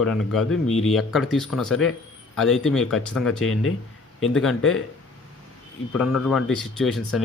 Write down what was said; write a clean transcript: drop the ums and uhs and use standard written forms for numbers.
కాదు, మీరు ఎక్కడ తీసుకున్నా సరే అదైతే మీరు ఖచ్చితంగా చేయండి. ఎందుకంటే ఇప్పుడున్నటువంటి సిచ్యువేషన్స్.